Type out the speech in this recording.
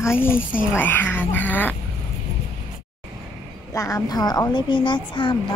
可以四圍行下。藍塘傲呢邊呢，差唔多。